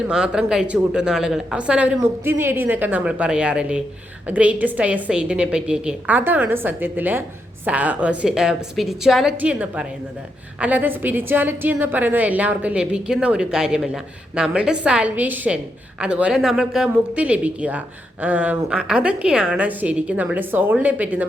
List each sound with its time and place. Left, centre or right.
0.1 s a woman's voice: centre